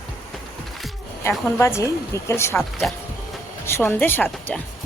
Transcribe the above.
এখন বাজে বিকেল 7টা, সন্ধে 7টা।